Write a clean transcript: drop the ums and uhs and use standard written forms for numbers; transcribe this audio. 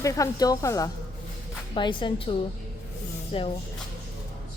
เป็นคำโจ๊กเขาเหรอ Bison to sell.